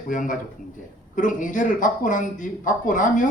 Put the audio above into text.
부양가족 공제. 그런 공제를 받고 나면.